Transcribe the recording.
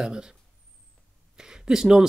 Sabbath. This non